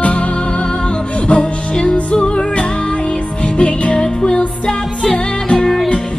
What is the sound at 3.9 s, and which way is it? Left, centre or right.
Music, left.